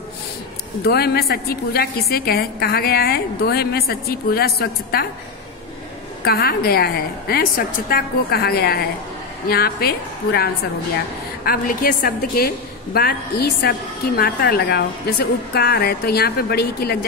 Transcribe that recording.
दोहे में सच्ची पूजा किसे कहा गया है? दोहे में सच्ची पूजा स्वच्छता कहा गया है, स्वच्छता को कहा गया है। यहाँ पे पूरा आंसर हो गया। अब लिखिए शब्द के बाद ई शब्द की मात्रा लगाओ। जैसे उपकार है तो यहाँ पे बड़ी ई की लग।